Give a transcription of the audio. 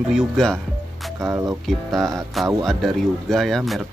Ryuga. Kalau kita tahu ada Ryuga ya, merek